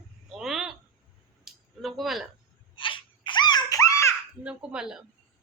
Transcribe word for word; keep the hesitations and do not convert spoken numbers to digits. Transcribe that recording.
हम्म. नको मला, नको मला.